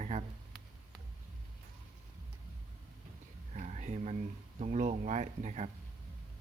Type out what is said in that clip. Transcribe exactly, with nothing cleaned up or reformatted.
นะครับ ให้มันโล่งๆไว้นะครับ